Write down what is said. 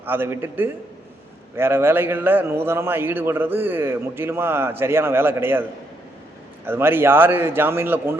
அதை விட்டுட்டு வேறு வேலைகளில் நூதனமாக ஈடுபடுறது முற்றிலுமாக சரியான வேலை கிடையாது. அது மாதிரி யார் ஜாமீனில் கொண்டு.